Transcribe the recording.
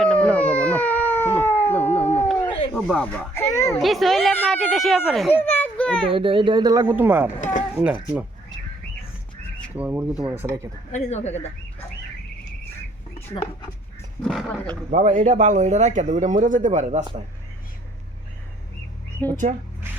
না বাবা, না না না না, ও বাবা। কিছু হইলে মাটিতে শুয়ে পড়ে। এটা এটা এটা এটা লাগবে তোমার? না না, তোমার মুরগি তোমার কাছে রেখে দাও। বাবা, এটা ভালো, এটা রেখে দাও, এটা মরে যেতে পারে রাস্তায়, বুঝছো?